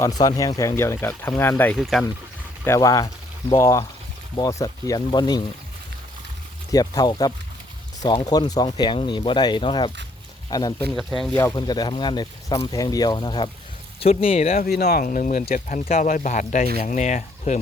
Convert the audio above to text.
อนซ้อนแห้งแผงเดียวนี่ก็ทำงานได้คือกัน แต่ว่าบ่เสถียรบ่นิ่ง เทียบเท่ากับ สองคนสองแผงนี่บ่ได้เนาะครับ อันนั้นเพิ่นก็แผงเดียวเพิ่นก็ได้ทำงานได้ซ้ำแผงเดียวนะครับ ชุดนี้นะพี่น้อง 17,900 บาทได้หยังแน่เพิ่ม